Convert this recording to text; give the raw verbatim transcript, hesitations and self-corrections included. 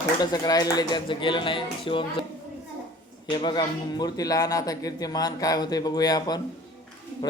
थोडंसं राहिलेलं आहे, त्यांचं गेलं नाही शिवमचं. हे बघा, मूर्ती लहान आता कीर्ती महान. काय होतंय बघूया आपण.